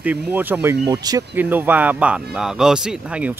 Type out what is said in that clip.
Tìm mua cho mình một chiếc Innova bản G xịn.